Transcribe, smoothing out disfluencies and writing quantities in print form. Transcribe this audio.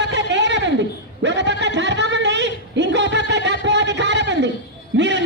పక్క నేరం ఉంది, ఒక పక్క ధర్మం ఉంది, ఇంకో పక్క డబ్బు అధికారం ఉంది. మీరు.